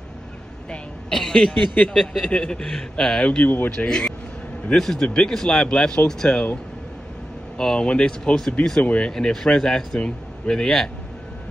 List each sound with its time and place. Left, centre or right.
0.7 s a woman's voice: centre
3.2 s speech: left
3.7 s a man's voice: centre
7.5 s a man's voice: centre